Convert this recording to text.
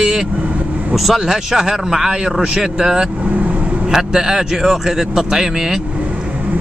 وصلها شهر معاي الروشيتا حتى اجي اخذ التطعيمه.